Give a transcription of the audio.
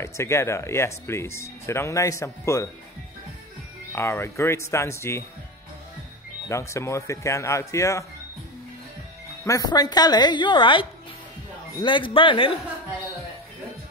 Together, yes, please. Sit down nice and pull. All right, great stance, G. Down some more if you can out here. My friend Kelly, you all right? No. Legs burning.